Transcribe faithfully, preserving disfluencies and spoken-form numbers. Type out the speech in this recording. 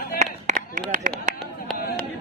ঠিক আছে।